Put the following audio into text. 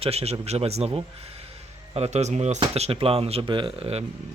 Wcześnie, żeby grzebać znowu. Ale to jest mój ostateczny plan, żeby